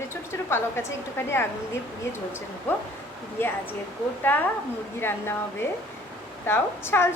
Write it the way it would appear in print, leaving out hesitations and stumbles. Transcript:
ছোটো ছোটো পালক আছে, একটুখানি আগুন দিয়ে পুড়িয়ে ঝলসে নেবো। দিয়ে আজকে গোটা মুরগি রান্না হবে, তাও ছাল।